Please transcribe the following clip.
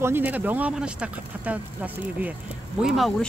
언니 내가 명함 하나씩 다 갖다 놨어. 여기 모임하고.